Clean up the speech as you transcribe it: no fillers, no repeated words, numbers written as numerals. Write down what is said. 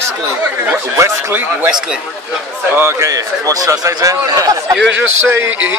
Wescley? Wescley. Okay, what should I say to him? You just say.